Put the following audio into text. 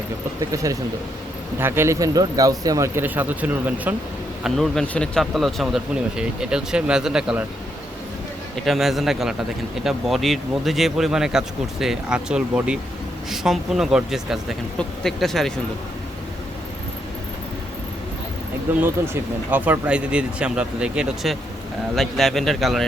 প্রত্যেকটা শাড়ি সুন্দর। Dhaka elephant road, Gausia মার্কেটের সাথে হচ্ছে নূর ম্যানশন, আর নূর ম্যানশনের চারতলা হচ্ছে আমাদের পূর্ণিমা শাড়ি। এটা হচ্ছে ম্যাজেন্টা কালার, এটা ম্যাজেন্টা কালারটা দেখেন, এটা বডির মধ্যে যে পরিমাণে কাজ করছে, আঁচল বডি সম্পূর্ণ গর্জিয়াস কাজ দেখেন, প্রত্যেকটা শাড়ি সুন্দর, একদম নতুন শিপমেন্ট, অফার প্রাইসে দিয়ে দিচ্ছি আমরা আপনাদেরকে। এটা হচ্ছে light lavender colour.